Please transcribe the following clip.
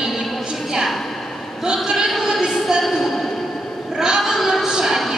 Почуття, дотримуватись статуту, правил навчання.